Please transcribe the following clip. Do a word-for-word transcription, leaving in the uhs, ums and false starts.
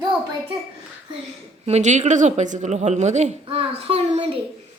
झोपायचं. म्हणजे इकडं झोपायचं तुला हॉलमध्ये? हा, हॉलमध्ये.